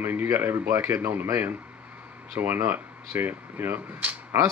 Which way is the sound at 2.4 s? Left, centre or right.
Right.